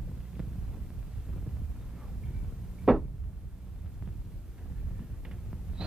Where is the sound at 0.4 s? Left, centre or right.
Centre.